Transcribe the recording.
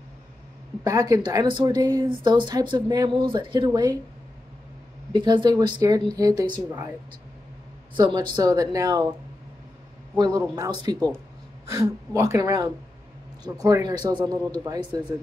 Back in dinosaur days, those types of mammals that hid away, because they were scared and hid, they survived. So much so that now we're little mouse people walking around, recording ourselves on little devices.